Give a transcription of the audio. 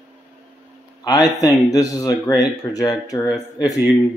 I think this is a great projector if you